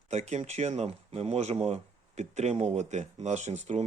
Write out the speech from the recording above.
Таким чином ми можемо підтримувати наш інструмент.